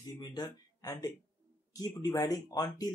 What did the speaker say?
Remainder and keep dividing until.